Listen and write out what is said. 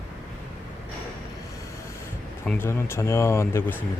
방전은 전혀 안되고 있습니다.